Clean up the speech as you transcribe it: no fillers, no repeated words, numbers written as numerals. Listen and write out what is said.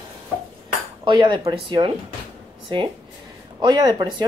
Olla de presión, ¿sí? Olla de presión.